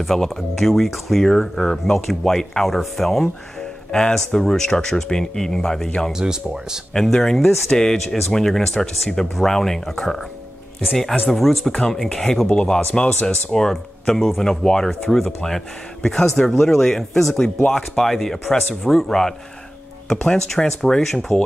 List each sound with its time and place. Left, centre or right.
0.0 s speech: centre
1.2 s speech: centre
4.3 s speech: centre
6.1 s speech: centre
6.9 s speech: centre
11.2 s speech: centre
12.4 s speech: left
13.5 s speech: centre